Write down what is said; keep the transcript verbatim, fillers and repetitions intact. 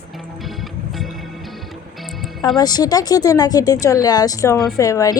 আবার সেটা খেতে না খেতে চলে আসলো আমার ফেভারিট।